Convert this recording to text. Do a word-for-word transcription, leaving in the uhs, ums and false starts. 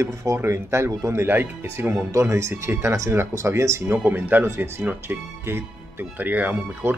Por favor, reventá el botón de like, que sirve un montón, nos dice, che, están haciendo las cosas bien, si no, comentanos y decinos, che, qué te gustaría que hagamos mejor.